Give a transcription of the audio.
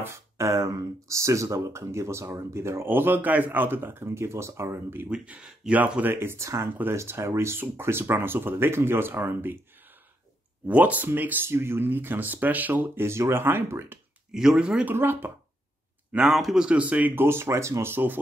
SZA that can give us R&B. There are other guys out there that can give us R&B. You have, whether it's Tank, whether it's Tyrese, Chris Brown, and so forth, they can give us R&B. What makes you unique and special is you're a hybrid. You're a very good rapper. Now, people's going to say ghostwriting or so forth.